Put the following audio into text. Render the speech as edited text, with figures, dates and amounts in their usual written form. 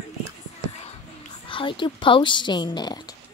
How are you posting that?